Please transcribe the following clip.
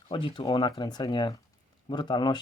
Chodzi tu o nakręcenie brutalności.